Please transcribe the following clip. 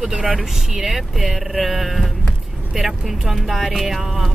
Dovrò riuscire per appunto andare a